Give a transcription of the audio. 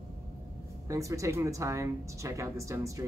Thanks for taking the time to check out this demonstration.